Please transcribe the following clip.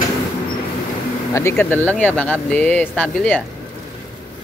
Tadi kedeleng ya Bang Abdi, stabil ya?